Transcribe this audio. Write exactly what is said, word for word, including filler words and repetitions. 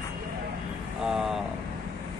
Uh,